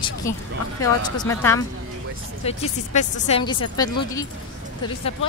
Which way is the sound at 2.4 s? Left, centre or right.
Centre.